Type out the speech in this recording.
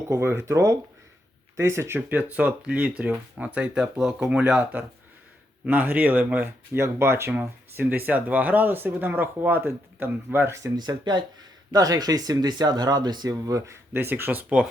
Букових дров, 1500 літрів оцей теплоакумулятор. Нагріли ми, як бачимо, 72 градуси будемо рахувати, там верх 75, навіть якщо і 70 градусів, десь якщо з.